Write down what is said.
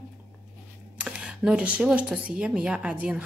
Но решила, что съем я один.